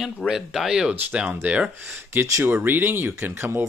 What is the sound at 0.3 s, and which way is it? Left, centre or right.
Speech, centre.